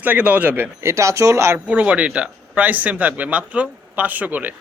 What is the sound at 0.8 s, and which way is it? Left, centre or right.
Speech, right.